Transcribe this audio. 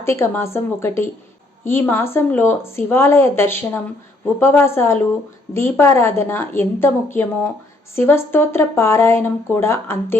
కార్తీక మాసం ఒకటి. ఈ మాసంలో శివాలయ దర్శనం, ఉపవాసాలు, దీపారాధన ఎంత ముఖ్యమో శివస్తోత్ర పారాయణం కూడా అంతే.